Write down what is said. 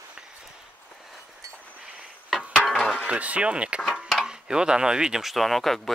Вот, то есть съемник. И вот оно, видим, что оно как бы